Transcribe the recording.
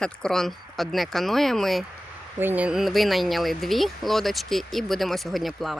Крон одне каноє. Ми винайняли дві лодочки і будемо сьогодні плавати.